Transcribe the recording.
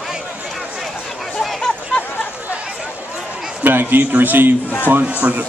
Back deep to receive the punt for